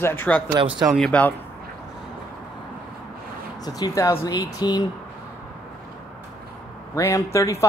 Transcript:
That truck that I was telling you about. It's a 2018 Ram 35.